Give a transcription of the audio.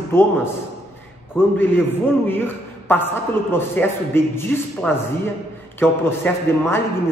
Sintomas, quando ele evoluir, passar pelo processo de displasia, que é o processo de malignização.